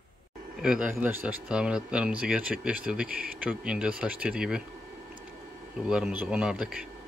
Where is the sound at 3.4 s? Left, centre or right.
Centre.